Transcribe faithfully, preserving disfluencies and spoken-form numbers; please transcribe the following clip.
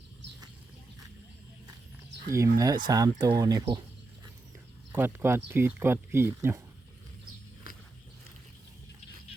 อิ่มแล้วสามโตนี่ผู้ กวาดกวาดขีดกวาดขีดอยู่